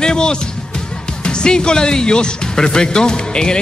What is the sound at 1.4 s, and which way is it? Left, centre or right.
A man's voice, left.